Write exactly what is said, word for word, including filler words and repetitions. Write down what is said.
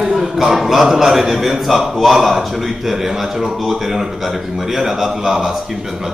Calculată la redevența actuală a acelui teren, a celor două terenuri pe care primăria le-a dat la, la schimb pentru